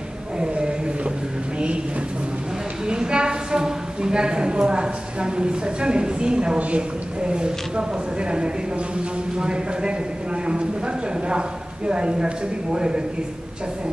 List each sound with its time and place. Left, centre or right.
0.4 s a sound: right
2.9 s a woman's voice: right
11.2 s speech: right